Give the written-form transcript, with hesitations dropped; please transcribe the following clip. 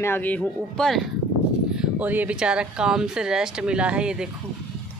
मैं आ गई हूँ ऊपर और ये बेचारा काम से रेस्ट मिला है, ये देखो।